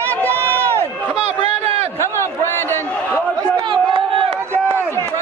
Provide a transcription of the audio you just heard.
Brandon! Come on, Brandon! Come on, Brandon. Let's go, Brandon!